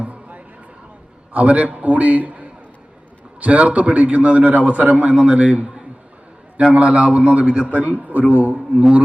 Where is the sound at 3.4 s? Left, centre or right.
Right.